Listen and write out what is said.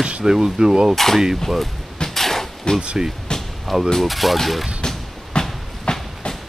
They will do all three, but we'll see how they will progress.